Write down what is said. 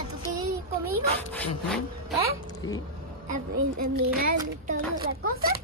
¿Tú quieres ir conmigo? ¿Eh? Sí. A mirar todas las cosas.